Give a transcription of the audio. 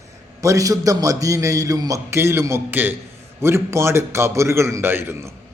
പരിശുദ്ധ മദീനയിലും മക്കയിലുമൊക്കെ ഒരുപാട് ഖബറുകൾ ഉണ്ടായിരുന്നു.